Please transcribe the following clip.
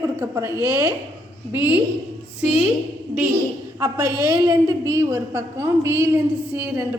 கொடுக்க போகிறோம். A B C D. அப்போ ஏலேருந்து பி ஒரு பக்கம், பிலேருந்து சி ரெண்டு.